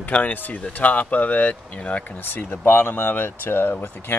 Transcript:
You kind of see the top of it. You're not going to see the bottom of it with the camera.